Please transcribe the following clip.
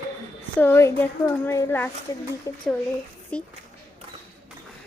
So এই দেখো, আমরা এই লাস্টের দিকে চলে এসেছি।